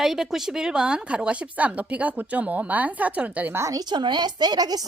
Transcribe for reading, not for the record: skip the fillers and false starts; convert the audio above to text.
291번 가로가 13, 높이가 9.5, 14,000원짜리 12,000원에 세일하겠습니다.